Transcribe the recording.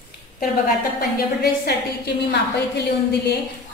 तर बघा, आता पंजाबी ड्रेससाठीचे मी मापं इथे लिहून दिली आहे.